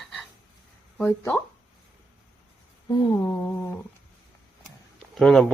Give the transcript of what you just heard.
맛있다? 어. 도현아.